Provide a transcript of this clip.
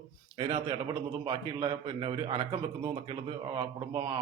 അതിനകത്ത് ഇടപെടുന്നതും ബാക്കിയുള്ള പിന്നെ ഒരു അനക്കം വെക്കുന്നതും എന്നൊക്കെയുള്ളത് ആ കുടുംബം.